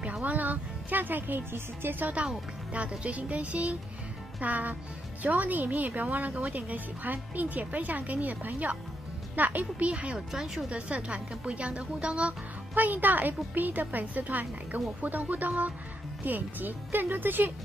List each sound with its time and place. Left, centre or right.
0.2 s a woman's voice: right
2.9 s a woman's voice: right
9.8 s speech: right
10.3 s speech: centre
10.7 s a woman's voice: right